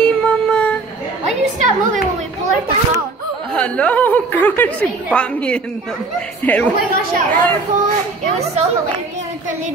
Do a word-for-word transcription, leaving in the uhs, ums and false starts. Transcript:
Mama. Why do you stop moving when we pull out the phone? Hello, girl. She bought me in the head. Oh my gosh, that waterfall. It was so hilarious.